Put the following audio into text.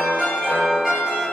(no speech)